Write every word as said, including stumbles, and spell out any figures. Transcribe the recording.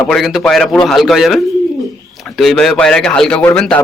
তারপরে কিন্তু পায়রা পুরো হালকা হয়ে যাবে। তো এইভাবে পায়রাকে হালকা করবেন। তারপর।